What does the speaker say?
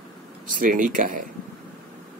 श्रेणी का है।